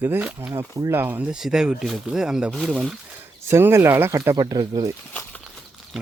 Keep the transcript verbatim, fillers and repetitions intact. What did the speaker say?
இருக்குது. ஆனால் ஃபுல்லாக வந்து சிதைவிட்டு இருக்குது. அந்த வீடு வந்து செங்கல்லால் கட்டப்பட்டிருக்குது.